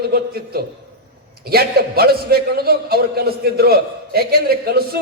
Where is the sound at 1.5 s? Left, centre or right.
Right.